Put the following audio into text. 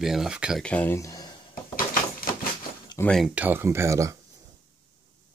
Be enough cocaine. I mean talcum powder.